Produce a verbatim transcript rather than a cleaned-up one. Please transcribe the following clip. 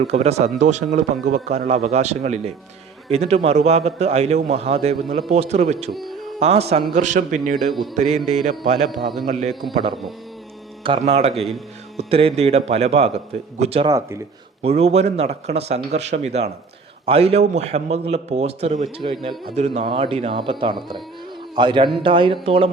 അവരുടെ സന്തോഷങ്ങൾ പങ്കുവെക്കാനുള്ള അവകാശങ്ങളില്ലേ? എന്നിട്ട് മറുഭാഗത്ത് I love Mahadev എന്നുള്ള പോസ്റ്റർ വെച്ചു. ആ സംഘർഷം പിന്നീട് ഉത്തരേന്ത്യയിലെ പല ഭാഗങ്ങളിലേക്കും പടർന്നു. കർണാടകയിൽ, ഉത്തരേന്ത്യയുടെ പല ഭാഗത്ത്, ഗുജറാത്തിൽ മുഴുവനും നടക്കുന്ന സംഘർഷം ഇതാണ്. I love Muhammad എന്നുള്ള പോസ്റ്റർ വെച്ച് കഴിഞ്ഞാൽ അതൊരു നാടിനാപത്താണത്രേ. രണ്ടായിരത്തോളം.